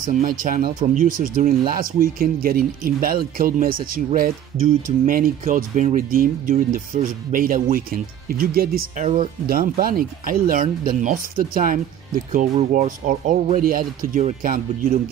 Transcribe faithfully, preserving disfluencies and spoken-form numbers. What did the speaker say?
On my channel from users during last weekend getting invalid code message in red due to many codes being redeemed during the first beta weekend. If you get this error, don't panic. I learned that most of the time the code rewards are already added to your account, but you don't